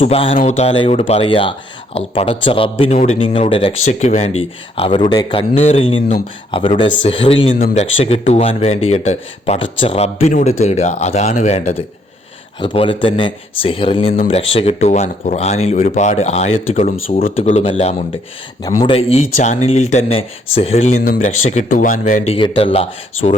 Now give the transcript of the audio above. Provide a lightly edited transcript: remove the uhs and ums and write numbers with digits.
സുബ്ഹാനഹു വതആലയോട് പറയുക, പടച്ച റബ്ബിനോട് നിങ്ങളുടെ രക്ഷയ്ക്ക് വേണ്ടി, അവരുടെ കണ്ണീറിൽ നിന്നും അവരുടെ സിഹ്റിൽ നിന്നും രക്ഷ കിട്ടുവാൻ വേണ്ടിയിട്ട് പടച്ച റബ്ബിനോട് തേടുക, അതാണ് വേണ്ടത്. അതുപോലെ തന്നെ സിഹറിൽ നിന്നും രക്ഷ കിട്ടുവാൻ ഖുർആനിൽ ഒരുപാട് ആയത്തുകളും സൂറത്തുകളുമെല്ലാമുണ്ട്. നമ്മുടെ ഈ ചാനലിൽ തന്നെ സിഹറിൽ നിന്നും രക്ഷ കിട്ടുവാൻ വേണ്ടിയിട്ടുള്ള